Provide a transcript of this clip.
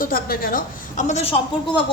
থাক না কেন, আমাদের সম্পর্ক বা।